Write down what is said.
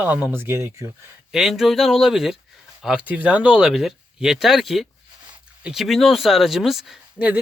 Almamız gerekiyor. Enjoy'dan olabilir, Aktif'den de olabilir. Yeter ki 2010 aracımız nedir?